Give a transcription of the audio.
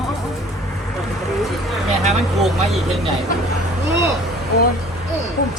แม่หามันโกงมาอีกเพียงไหน โอ้ย